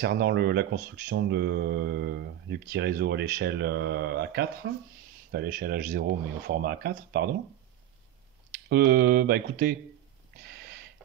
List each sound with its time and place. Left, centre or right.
0.0 s speech: right
8.6 s speech: right
10.4 s a sound: right